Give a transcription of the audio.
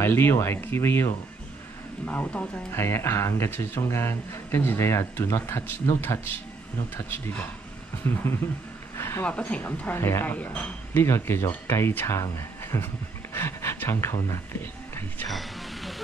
係 real，係 grill。唔係好多啫。係啊，硬嘅最中間，跟住你又 do not touch，no touch，no touch 呢個。佢話不停咁 turn 啲雞啊。呢個叫做雞撐啊，撐口辣嘅雞撐。